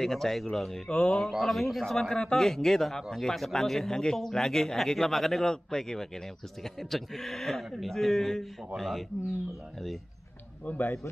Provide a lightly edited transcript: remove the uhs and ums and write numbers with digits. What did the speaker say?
Ngejaki kula nggih. Oh, kalau wingi sowan keraton. Nggih to. Nggih kepanggih nggih. Lah nggih kula makane kula kowe iki kene Gusti Kanjeng. Nggih. Nggih. Oh, Mbah Ibu.